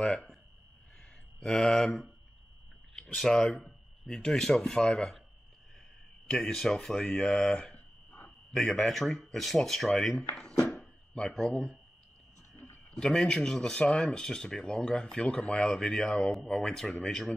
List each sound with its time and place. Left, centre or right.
0.0 s speech: centre
1.4 s speech: centre
3.2 s speech: centre
3.5 s a sound: centre
4.1 s speech: centre
6.2 s speech: centre
7.0 s speech: left
8.8 s speech: centre
10.4 s a sound: centre
11.1 s speech: centre
12.5 s a sound: left
12.9 s speech: centre